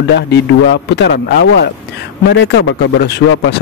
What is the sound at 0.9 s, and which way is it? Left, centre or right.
Speech, left.